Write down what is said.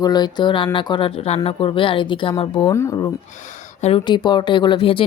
এগুলোই তো রান্না করবে। আর এদিকে আমার বোন রুটি পরোটা এগুলো ভেজে।